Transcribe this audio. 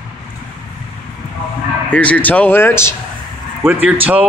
Here's your tow hitch with your tow